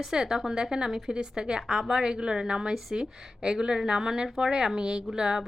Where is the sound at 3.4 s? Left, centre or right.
Right.